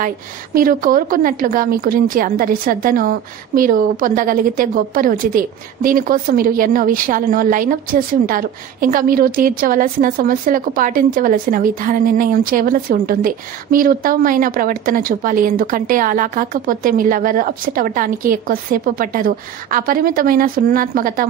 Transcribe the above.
మీరు కోరుకున్నట్లుగా మీ గురించి అందరి శ్రద్ధను మీరు పొందగలిగితే గొప్ప రోజుది. దీనికోసం మీరు ఎన్నో విషయాలను లైనప్ చేసి ఉంటారు. ఇంకా మీరు తీర్చవలసిన సమస్యలకు పాటించవలసిన విధాన నిర్ణయం చేయవలసి ఉంటుంది. మీరు ఉత్తమమైన ప్రవర్తన చూపాలి. ఎందుకంటే అలా కాకపోతే మీ లవర్ అప్సెట్ అవ్వటానికి ఎక్కువసేపు పట్టదు. అపరిమితమైన సృజనాత్మకత.